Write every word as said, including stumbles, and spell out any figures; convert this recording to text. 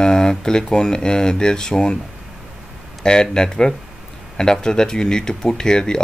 Uh, click on uh, there shown add network, and after that you need to put here the